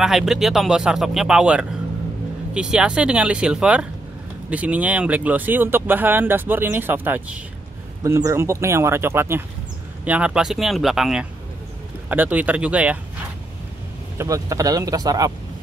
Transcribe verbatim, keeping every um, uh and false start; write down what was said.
Hybrid dia tombol start stopnya power. Kisi A C dengan list silver. Di sininya yang black glossy. Untuk bahan dashboard ini soft touch. Bener-bener empuk nih yang warna coklatnya. Yang hard plastik nih yang di belakangnya. Ada tweeter juga ya. Coba kita ke dalam, kita start up.